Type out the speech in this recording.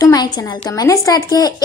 To my channel. तो मैंने start किया है।